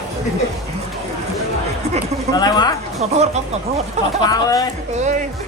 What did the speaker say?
อะไรวะ ขอโทษครับขอโทษ บอกฟาวเลย เอ้ย